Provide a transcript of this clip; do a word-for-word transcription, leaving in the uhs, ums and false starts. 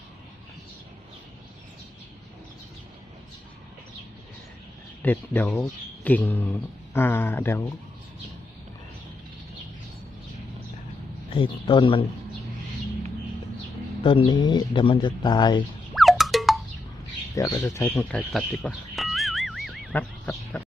เด็ดเดี๋ยวกิ่ง อ่าเดี๋ยว ไอ้ต้นมัน ต้นนี้เดี๋ยวมันจะตาย เดี๋ยวเราจะใช้กรรไกรตัดดีกว่า แป๊บแป๊บแป๊บ